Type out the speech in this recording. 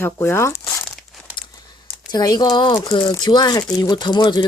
샀고요. 제가 이거 그 교환할 때 이거 덤으로 드릴.